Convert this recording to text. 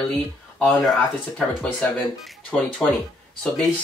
On or after September 27th, 2020. So basically,